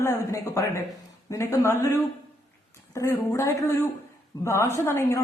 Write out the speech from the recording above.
ഇതിനെയൊക്കെ പറയണ്ടേ? ഇതിനൊക്കെ നല്ലൊരു അത്ര റൂഡായിട്ടുള്ളൊരു ഭാഷ തന്നെ ഇങ്ങനെ.